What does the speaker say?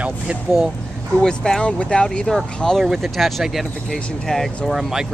Pit bull who was found without either a collar with attached identification tags or a micro.